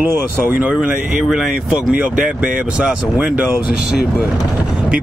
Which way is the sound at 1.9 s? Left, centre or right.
Centre.